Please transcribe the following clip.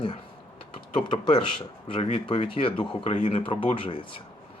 Тобто, перше, вже відповідь є, дух України пробуджується.